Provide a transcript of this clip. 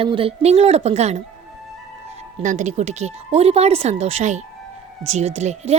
മുതൽ നിങ്ങളോടൊപ്പം കാണും. നന്ദിനിക്കുട്ടിക്ക് ഒരുപാട് സന്തോഷായി. ജീവിതത്തിലെ.